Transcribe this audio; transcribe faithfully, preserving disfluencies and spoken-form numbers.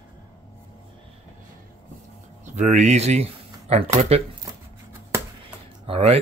It's very easy. Unclip it. All right.